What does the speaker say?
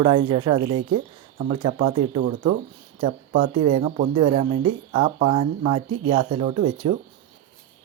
ചൂടായതിനു ശേഷം അതിലേക്ക് നമ്മൾ ചപ്പാത്തി ഇട്ട് കൊടുത്തു. ചപ്പാത്തി വേഗം പൊന്തി വരാൻ വേണ്ടി ആ പാൻ മാറ്റി ഗ്യാസിലോട്ട് വെച്ചു.